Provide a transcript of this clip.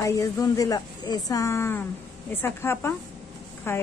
Ahí es donde esa capa cae.